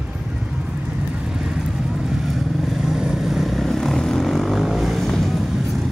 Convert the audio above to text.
(no speech)